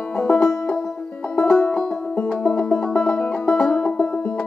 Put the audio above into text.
(no speech)